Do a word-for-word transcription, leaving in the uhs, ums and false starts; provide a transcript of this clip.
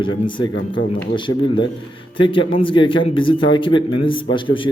Hocam Instagram kanalına ulaşabilirler. Tek yapmanız gereken bizi takip etmeniz, başka bir şey.